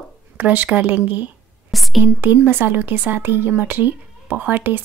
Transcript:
Crush कर लेंगे। बस इन तीन मसालों के साथ ही ये मठरी बहुत टेस्टी।